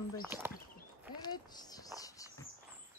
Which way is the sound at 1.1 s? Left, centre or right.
Centre.